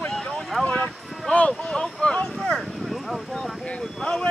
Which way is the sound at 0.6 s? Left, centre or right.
Centre.